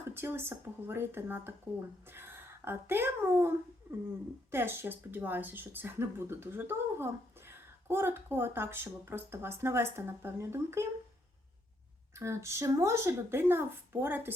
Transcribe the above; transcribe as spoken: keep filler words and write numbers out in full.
Хотілося поговорити на таку тему. Теж я сподіваюся, що це не буде дуже довго. Коротко, так, щоб просто вас навести на певні думки. Чи може людина впоратися